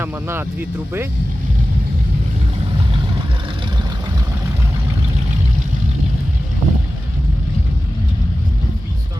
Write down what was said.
На дві труби.